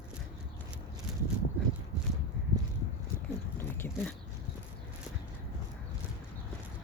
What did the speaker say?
Görüldüğü gibi.